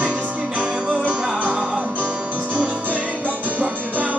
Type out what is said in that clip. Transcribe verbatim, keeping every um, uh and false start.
Biggest kick I ever got was doing a thing called the crocodile.